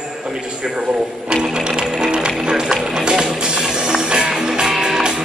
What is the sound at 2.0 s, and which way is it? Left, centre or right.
Music, right.